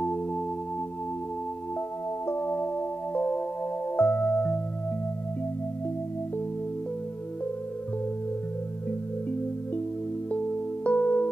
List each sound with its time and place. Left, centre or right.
2.2 s music: left
10.3 s music: left